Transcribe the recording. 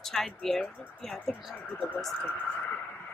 Childbearing. Yeah, I think that would be the worst thing.